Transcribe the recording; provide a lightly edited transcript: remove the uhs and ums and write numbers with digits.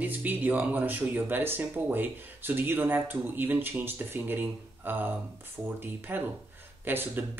In this video, I'm going to show you a very simple way so that you don't have to even change the fingering for the pedal. Okay, so the